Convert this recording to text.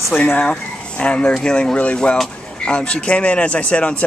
Now, and they're healing really well. She came in, as I said, on